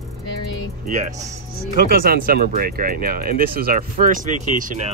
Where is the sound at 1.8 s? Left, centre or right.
Right.